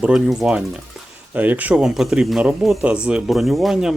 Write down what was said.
Бронювання. Якщо вам потрібна робота з бронюванням,